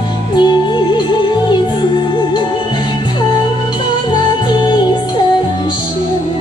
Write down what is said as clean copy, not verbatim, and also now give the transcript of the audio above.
女子，头发那第三生。